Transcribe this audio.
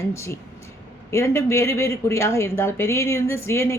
5. இரண்டும் வேறு வேறு குறியாக இருந்தால் பெரிய எண்ணிலிருந்து சிறிய எண்ணை.